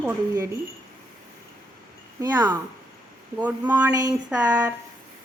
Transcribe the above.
போடுவியடி Miya. Good morning sir.